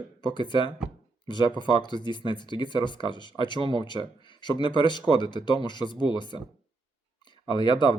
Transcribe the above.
Поки це вже по факту здійсниться, тоді це розкажеш. А чому мовчи? Щоб не перешкодити тому, що збулося. Але я дав.